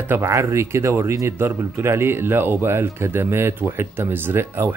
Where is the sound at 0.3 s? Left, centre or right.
Right.